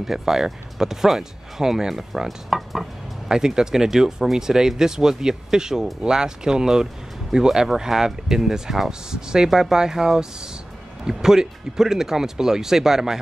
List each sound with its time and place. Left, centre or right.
0.0 s speech: centre